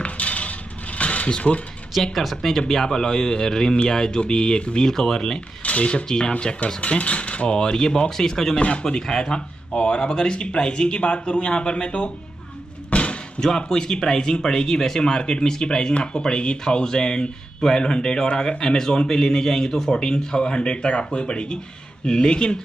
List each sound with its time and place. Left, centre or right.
0.0 s coin: left
2.1 s speech: centre; by 4.9 s left
4.9 s speech: centre
5.6 s speech: left
6.0 s speech: centre
6.8 s speech: left
7.5 s speech: centre
8.5 s speech: left
8.8 s speech: centre
12.9 s a sound: left
13.4 s speech: centre